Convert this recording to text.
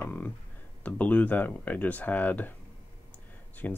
The blue that I just had, as you can